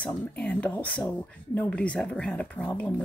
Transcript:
And also, nobody's ever had a problem.